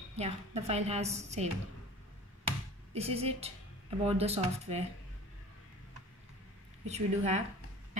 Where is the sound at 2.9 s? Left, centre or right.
Centre.